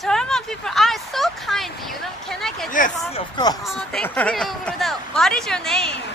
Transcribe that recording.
German people are so kind. Can I get your hug? Yes, of course. Oh, thank you, Bruder. What is your name?